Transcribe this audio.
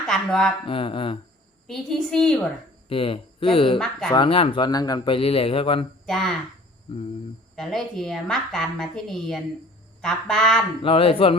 กันดอก เออเออ ปีที่สี่บ่ล่ะ เด้คือ จักสิมักกัน สอนงานสอนหนังกันไปเรื่อยๆซะก่อน จ้า อืม ก็เลยที่มักกันมาที่นี่อั่นกลับบ้าน เราเลยส่วน